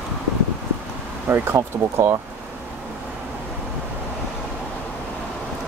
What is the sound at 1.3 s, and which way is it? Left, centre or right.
Speech, right.